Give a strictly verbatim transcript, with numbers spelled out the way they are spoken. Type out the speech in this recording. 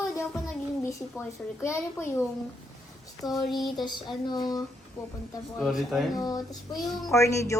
Di ako naging busy po kayo. Sorry. Kuya po yung story, tas ano, pupunta po kayo sa Story time? ano, tas po yung Corny joke.